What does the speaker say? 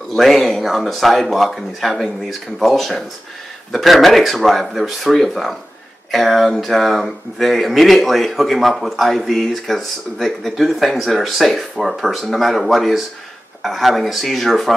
Laying on the sidewalk and he's having these convulsions. The paramedics arrived. There was three of them. And they immediately hook him up with IVs because they do the things that are safe for a person, no matter what he's having a seizure from.